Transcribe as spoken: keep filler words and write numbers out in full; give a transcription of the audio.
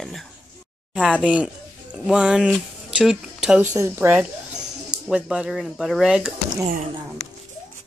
Having one, two toasted bread with butter and a butter egg, and um,